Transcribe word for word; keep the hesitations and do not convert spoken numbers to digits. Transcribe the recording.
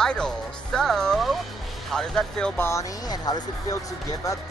Title. So, how does that feel, Bonnie? And how does it feel to give up